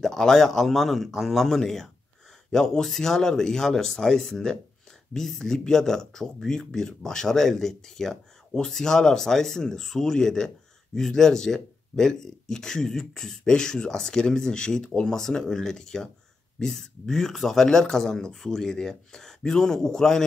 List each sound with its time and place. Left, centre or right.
0.0 s a man's voice: centre